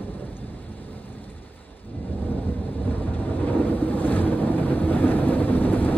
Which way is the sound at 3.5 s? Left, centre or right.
Left.